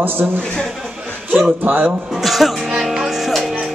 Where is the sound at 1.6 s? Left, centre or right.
Right.